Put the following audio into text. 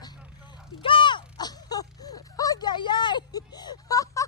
Go! Ay, ay, ay.